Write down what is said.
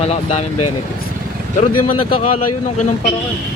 Daming benefits. Pero di man nagkakalayo nung kinumpara ko eh.